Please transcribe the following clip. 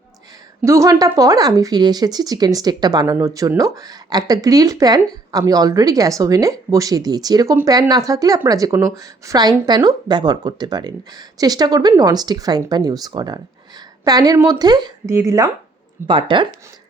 2 ঘন্টা পর আমি ফিরে এসেছি চিকেন স্টেকটা বানানোর জন্য। একটা গ্রিলড প্যান আমি অলরেডি গ্যাস ওভেনে বসিয়ে দিয়েছি। এরকম প্যান না থাকলে আপনারা যে কোনো ফ্রাইং প্যানও ব্যবহার করতে পারেন। চেষ্টা করবেন nonstick frying pan use করার। প্যানের মধ্যে দিয়ে দিলাম বাটার।